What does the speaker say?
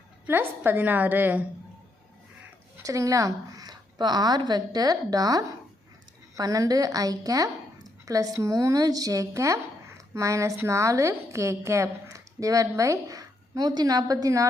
Plus 16. சரிங்களா? இப்போ R vector dot 12 i cap plus 3 j cap minus 4 K cap divide by 144.